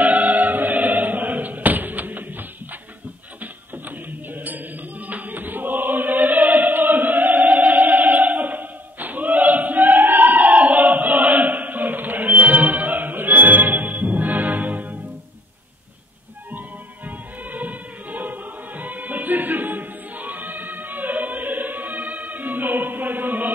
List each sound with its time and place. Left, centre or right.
0.0 s choir: right
5.0 s choir: right
17.5 s music: right